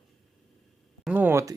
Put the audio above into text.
Ну от.